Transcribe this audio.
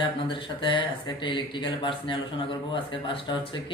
আপনাদের সাথে আজকে একটা ইলেকট্রিক্যাল পার্টস নিয়ে আলোচনা করব। আজকে পার্টসটা হচ্ছে কি।